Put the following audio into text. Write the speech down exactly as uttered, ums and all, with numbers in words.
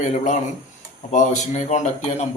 Available ആണ്. അപ്പോൾ ആവശ്യമുണ്ടെങ്കിൽ കോൺടാക്ട് ചെയ്യാൻ നമ്പർ.